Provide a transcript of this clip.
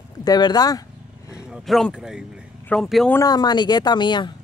De verdad. No, increíble. Rompió una manigueta mía.